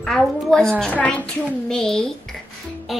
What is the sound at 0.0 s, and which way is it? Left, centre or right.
Speech, centre.